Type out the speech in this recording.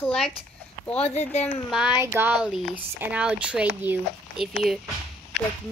Collect rather than my gollies, and I'll trade you if you like.